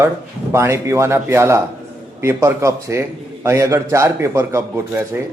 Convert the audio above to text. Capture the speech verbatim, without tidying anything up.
પાણી પીવાના પ્યાલા, paper cup છે. અહીં આગળ ચાર પેપર કપ ગોઠવ્યા છે.